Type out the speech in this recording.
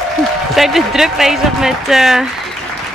We zijn dus druk bezig met.